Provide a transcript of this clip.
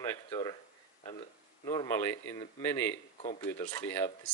Connector, and normally in many computers we have the